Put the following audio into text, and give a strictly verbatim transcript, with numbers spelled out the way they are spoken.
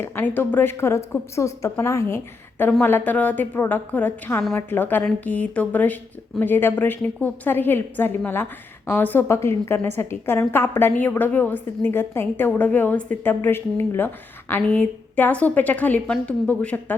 आणि तो ब्रश खरंच खूप स्वस्त पण आहे. तर मला तर ते प्रोडक्ट खरंच छान वाटलं, कारण की तो ब्रश म्हणजे त्या ब्रशने खूप सारी हेल्प झाली मला सोफा क्लीन करण्यासाठी. कारण कापडाने एवढं व्यवस्थित निघत नाही तेवढं व्यवस्थित त्या ब्रशने निघलं. आणि त्या सोफ्याच्या खाली पण तुम्ही बघू शकता.